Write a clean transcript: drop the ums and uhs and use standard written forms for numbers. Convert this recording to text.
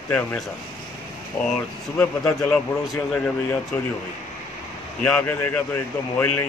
हमेशा। और सुबह पता चला पड़ोसियों से कि भाई यहाँ चोरी हो गई। यहाँ आके देखा तो एक तो मोबाइल नहीं।